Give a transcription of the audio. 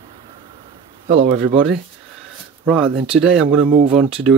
Hello everybody. Right then, today I'm going to move on to doing